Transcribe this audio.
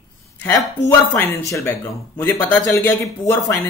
Have poor financial background. मुझे पता चल गया कि पुअर।